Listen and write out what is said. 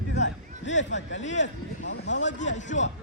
Бегай. Лезь, Ванька, лезь. Молодец, еще.